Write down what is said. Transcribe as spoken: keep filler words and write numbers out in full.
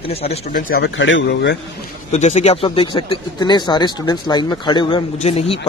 इतने सारे स्टूडेंट्स यहाँ पे खड़े हुए हुए हैं। तो जैसे कि आप सब देख सकते हैं, इतने सारे स्टूडेंट्स लाइन में खड़े हुए हैं। मुझे नहीं।